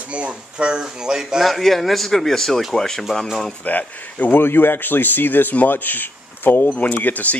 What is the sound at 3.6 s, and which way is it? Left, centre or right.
Speech, left.